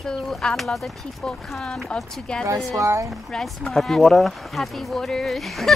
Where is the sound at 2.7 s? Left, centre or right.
Right.